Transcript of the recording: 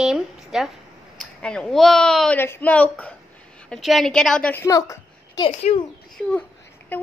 Stuff. And whoa, the smoke. I'm trying to get out the smoke. Get shoo, shoo.